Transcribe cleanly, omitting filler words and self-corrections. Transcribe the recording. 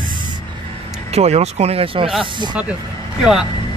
今日はよろしくお願いします。あ、もう変わってるんですか。今日は。